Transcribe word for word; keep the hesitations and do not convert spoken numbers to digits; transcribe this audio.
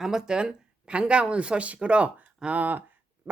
아무튼 반가운 소식으로 어,